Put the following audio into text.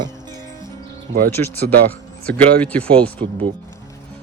Бачиш, це дах. Це Gravity Falls тут був.